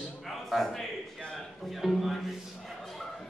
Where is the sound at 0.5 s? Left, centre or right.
Centre.